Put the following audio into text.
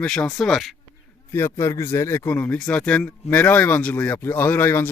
Şansı var. Fiyatlar güzel, ekonomik. Zaten mera hayvancılığı yapılıyor. Ahır hayvancılığı.